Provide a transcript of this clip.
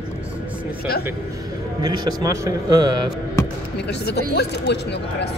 С не Сашей. Гриша с Машей. Мне кажется, в эту кость очень много как раз.